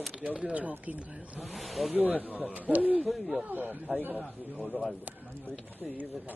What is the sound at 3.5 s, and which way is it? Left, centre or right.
Speech, right.